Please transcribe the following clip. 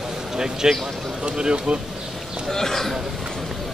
Çek çek. Oturuyor bu.